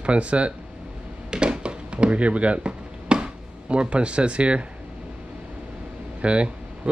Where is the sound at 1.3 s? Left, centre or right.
Right.